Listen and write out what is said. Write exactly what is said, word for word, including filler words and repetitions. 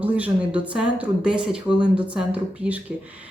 Наближений до центру, десять хвилин до центру пішки.